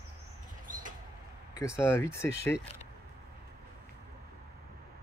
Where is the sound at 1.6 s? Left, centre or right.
Centre.